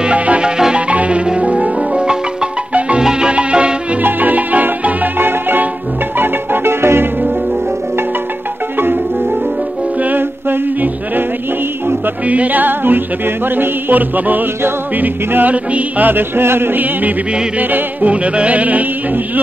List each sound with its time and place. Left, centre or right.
0.0 s music: right
4.0 s music: right
10.0 s a capella: right
12.3 s music: right
18.1 s music: right